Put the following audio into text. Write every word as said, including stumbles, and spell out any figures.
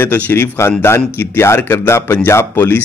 तो शरीफ खानदान की तैयार करदा पंजाब पुलिस।